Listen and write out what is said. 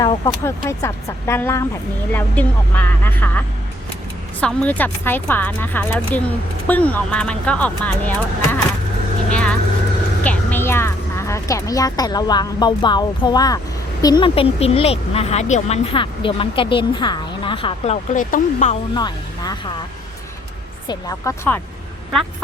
เราก็ค่อยๆจับจากด้านล่างแบบนี้แล้วดึงออกมานะคะ สองมือจับซ้ายขวานะคะ แล้วดึงปึ้งออกมามันก็ออกมาแล้วนะคะ เห็นไหมคะ แกะไม่ยากนะคะ แกะไม่ยากแต่ระวังเบาๆ เพราะว่าปิ้นมันเป็นปิ้นเหล็กนะคะ เดี๋ยวมันหัก เดี๋ยวมันกระเด็นหายนะคะ เราก็เลยต้องเบาหน่อยนะคะ เสร็จแล้วก็ถอดปลั๊กไฟ